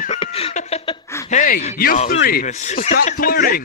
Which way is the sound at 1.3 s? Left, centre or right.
Left.